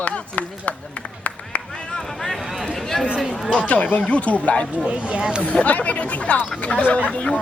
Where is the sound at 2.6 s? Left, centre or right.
Centre.